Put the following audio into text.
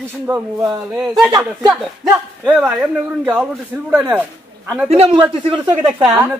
কি সুন্দর মোবাইল। এ ভাই, এমনি করুন কি অল্প একটু সিলপুটাই না। আনে মোবাইল তুই সিবল চোখে দেখছা?